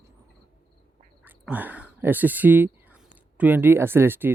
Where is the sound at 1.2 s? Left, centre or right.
Centre.